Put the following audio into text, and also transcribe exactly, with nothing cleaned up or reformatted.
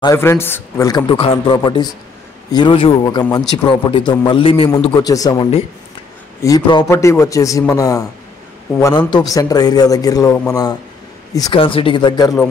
Hi friends, welcome to Khan Properties. ఈరోజు ఒక మంచి ప్రాపర్టీతో మళ్ళీ మీ ముందుకు వచ్చేసామండి. ఈ ప్రాపర్టీ వచ్చేసి మన వనంతోప్ సెంటర్ ఏరియా దగ్గరలో, మన ఇస్కాన్ సిటీకి దగ్గరలో.